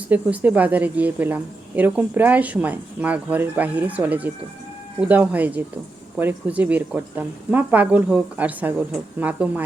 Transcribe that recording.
খুঁজতে খুঁজতে বাজারে গিয়ে পেলাম। এরকম প্রায় সময় মা ঘরের বাহিরে চলে যেত, উদাও হয়ে যেত, পরে খুঁজে বের করতাম। মা পাগল হোক আর ছাগল হোক, মা তো মা।